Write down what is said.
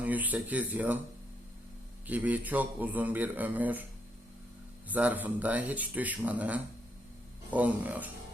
108 yıl gibi çok uzun bir ömür zarfında hiç düşmanı olmuyor.